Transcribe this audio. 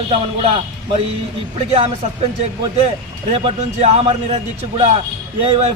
వెళ్తామని కూడా మరి ఇప్పటికే ఆమె సస్పెండ్ చేయకపోతే రేపటి నుంచి ఆమరణ నిరాహార దీక్ష కూడా ఏఐవై.